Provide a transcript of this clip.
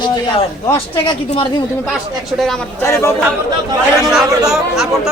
10 টাকা কি তোমার দিব? তুমি 500 100 টাকা আমার।